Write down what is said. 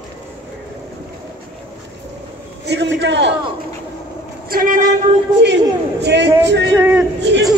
지금부터 천안함 북침 제출.